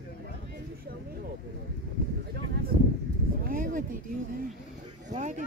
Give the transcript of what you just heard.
Why would they do that? Why did